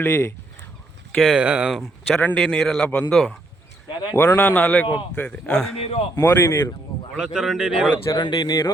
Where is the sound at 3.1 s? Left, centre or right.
Centre.